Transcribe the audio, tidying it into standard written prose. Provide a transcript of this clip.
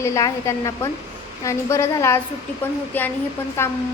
आहे त्यांना पण. आणि बरं झालं आज सुट्टी पण होती आणि हे पण काम.